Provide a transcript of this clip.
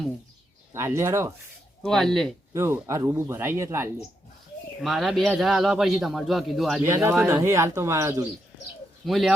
હાલે હેડો. શું હાલ લે? જો આ રૂબુ ભરાઈ એટલે હાલે. મારા 2000 હાલવા પડશે તમારે, જો આ કીધું આજ 2000 તો નહીં હાલ તો મારા જોડે. હું લેવા.